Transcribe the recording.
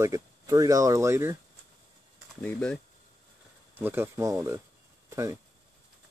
Like a $3 lighter on eBay. Look how small it is. Tiny.